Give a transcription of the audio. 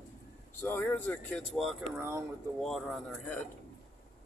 So here's the kids walking around with the water on their head.